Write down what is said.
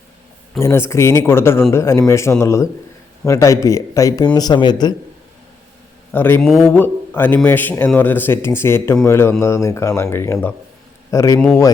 ഞാൻ സ്ക്രീനിൽ കൊടുത്തിട്ടുണ്ട് അനിമേഷൻ എന്നുള്ളത്. അങ്ങനെ ടൈപ്പ് ചെയ്യുക. ടൈപ്പ് ചെയ്യുന്ന സമയത്ത് റിമൂവ് അനിമേഷൻ എന്ന് പറഞ്ഞൊരു സെറ്റിങ്സ് ഏറ്റവും മുകളിൽ വന്നത് നിങ്ങൾക്ക് കാണാൻ കഴിയും, കണ്ടോ? റിമൂവ്.